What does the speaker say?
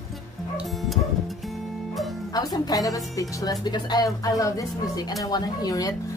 I was kind of speechless because I love this music and I want to hear it.